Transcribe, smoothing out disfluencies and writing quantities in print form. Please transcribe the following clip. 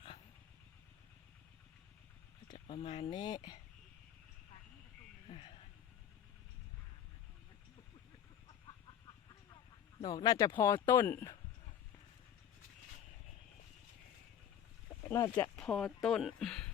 จะประมาณนี้ ดอกน่าจะพอต้น น่าจะพอต้น